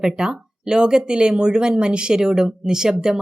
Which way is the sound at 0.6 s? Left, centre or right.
Centre.